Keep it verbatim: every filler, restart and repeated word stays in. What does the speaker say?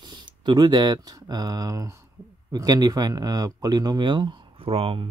To do that, uh, we can define a polynomial from.